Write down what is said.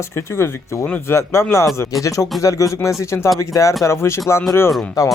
Kötü gözüktü. Bunu düzeltmem lazım. Gece çok güzel gözükmesi için tabii ki de her tarafı ışıklandırıyorum. Tamam.